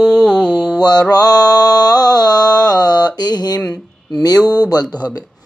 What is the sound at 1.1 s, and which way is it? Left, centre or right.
Mantra, left.